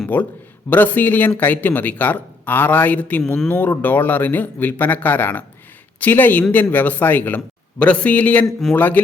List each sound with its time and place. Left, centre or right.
0.1 s a man's voice: left